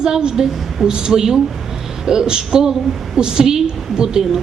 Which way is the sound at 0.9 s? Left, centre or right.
Centre.